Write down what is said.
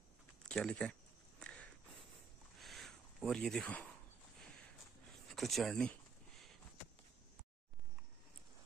क्या लिखा है। और ये देखो कुछ जर्नी।